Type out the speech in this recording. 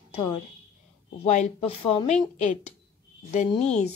Third, while performing it, the knees